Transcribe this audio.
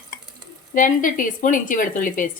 2 teaspoon ഇഞ്ചി വെളുത്തുള്ളി paste.